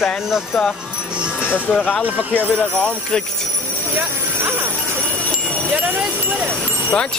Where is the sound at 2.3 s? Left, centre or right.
Left.